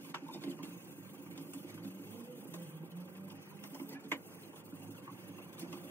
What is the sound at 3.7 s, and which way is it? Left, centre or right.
Sewing machine, left.